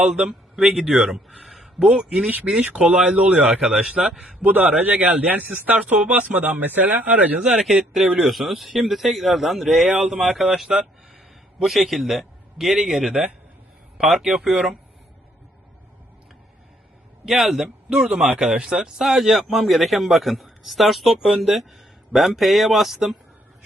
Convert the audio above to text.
Aldım ve gidiyorum. Bu iniş biniş kolaylı oluyor arkadaşlar. Bu da araca geldi. Yani siz start stop'a basmadan mesela aracınızı hareket ettirebiliyorsunuz. Şimdi tekrardan R'ye aldım arkadaşlar. Bu şekilde geri geri de park yapıyorum. Geldim. Durdum arkadaşlar. Sadece yapmam gereken, bakın. Start stop önde. Ben P'ye bastım.